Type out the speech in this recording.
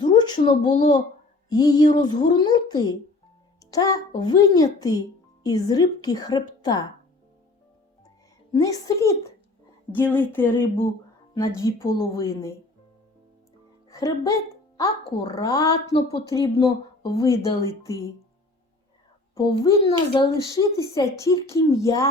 Зручно було її розгорнути та виняти із рибки хребта. Не слід ділити рибу на дві половини. Хребет акуратно потрібно видалити. Повинна залишитися тільки м'ясо.